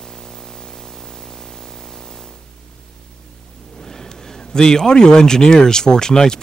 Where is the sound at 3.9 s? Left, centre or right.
Centre.